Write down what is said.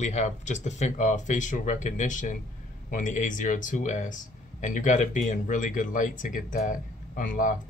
We have just the facial recognition on the A02s, and you got to be in really good light to get that unlocked.